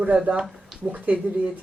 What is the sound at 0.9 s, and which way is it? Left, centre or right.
Speech, right.